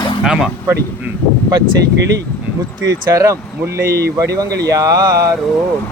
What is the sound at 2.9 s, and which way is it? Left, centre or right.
Speech, right.